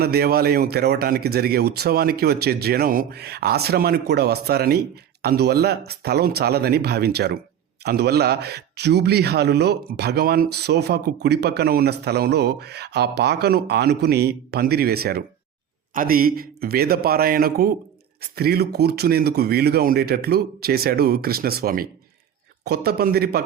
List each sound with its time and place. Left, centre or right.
0.0 s speech: right